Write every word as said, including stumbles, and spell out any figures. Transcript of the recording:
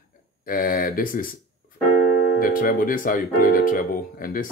Uh, this is the treble. This is how you play the treble, and this.